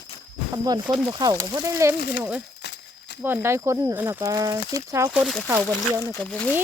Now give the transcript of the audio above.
คำบ่อนคนบ่เข้าก็บ่ได้เล็มพี่น้องเอ้ย บ่อนใดคนอันนั้นก็10 20คนก็เข้าบ่อนเดียวนั่นก็บ่มี